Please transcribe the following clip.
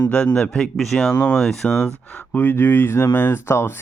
De pek bir şey anlamadıysanız bu videoyu izlemenizi tavsiye.